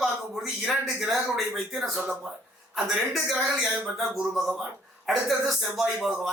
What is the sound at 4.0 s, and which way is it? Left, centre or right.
Speech, centre.